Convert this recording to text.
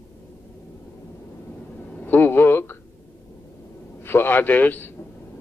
Who work for others.